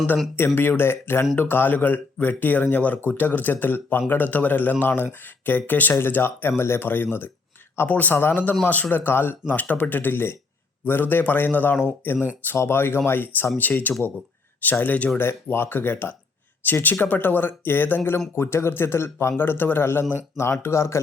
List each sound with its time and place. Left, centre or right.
0.3 s speech: left
15.2 s speech: left